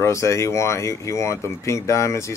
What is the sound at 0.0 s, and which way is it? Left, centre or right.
Speech, left.